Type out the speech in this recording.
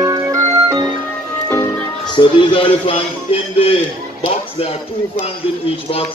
So these are the fans in the box. There are two fans in each box.